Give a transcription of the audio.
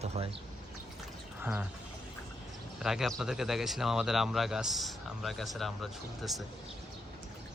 হয়। হ্যাঁ, এর আগে আপনাদেরকে দেখাইছিলাম আমাদের আমড়া গাছ, আমড়া গাছের আমড়া ঝুলতেছে।